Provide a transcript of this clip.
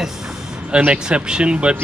An exception, but